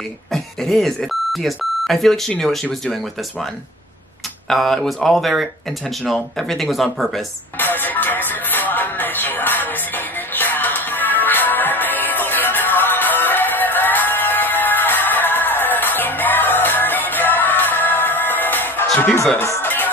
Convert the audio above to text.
It is. It's as I feel like she knew what she was doing with this one. It was all very intentional. Everything was on purpose. Jesus.